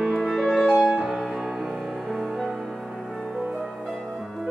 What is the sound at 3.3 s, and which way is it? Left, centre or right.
Music, centre.